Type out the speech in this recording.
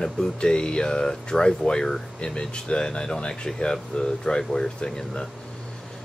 To boot a DriveWire image, then I don't actually have the DriveWire thing in the